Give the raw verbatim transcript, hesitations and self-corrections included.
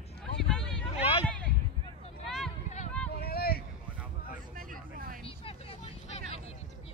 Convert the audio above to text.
Away.